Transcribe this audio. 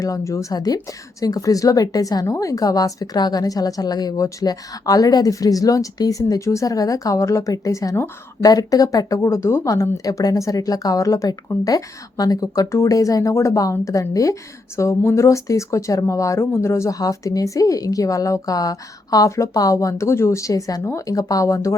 Juice అది. So ఇంకా ఫ్రిడ్జ్లో పెట్టేశాను. ఇంకా వాస్విక్ రాగానే చాలా చల్లగా ఇవ్వచ్చులే. ఆల్రెడీ అది ఫ్రిడ్జ్లోంచి తీసింది చూసారు కదా, కవర్లో పెట్టేశాను. డైరెక్ట్గా పెట్టకూడదు మనం ఎప్పుడైనా సరే, ఇట్లా కవర్లో పెట్టుకుంటే మనకి ఒక 2 డేస్ అయినా కూడా బాగుంటుందండి. సో ముందు రోజు తీసుకొచ్చారు మా వారు, ముందు రోజు హాఫ్ తినేసి ఇంక ఇవాళ ఒక హాఫ్లో పావు వంతుకు జ్యూస్ చేశాను. ఇంకా పావు వంతు.